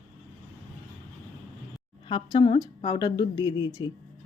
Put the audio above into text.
Half চামচ powder দুধ দিয়ে দিয়েছি।